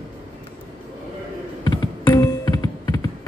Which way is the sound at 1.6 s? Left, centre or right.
Centre.